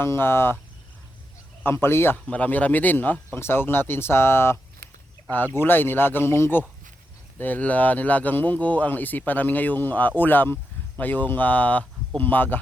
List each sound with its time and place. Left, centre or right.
0.0 s speech: left
1.6 s speech: left
2.2 s speech: centre; by 4.5 s left
5.5 s speech: left